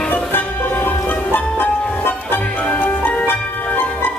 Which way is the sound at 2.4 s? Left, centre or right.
Left.